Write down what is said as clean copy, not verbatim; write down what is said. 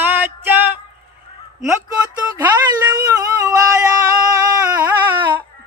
नको तू घालवू वाया.